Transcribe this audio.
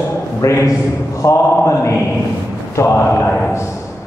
Brings harmony to our lives.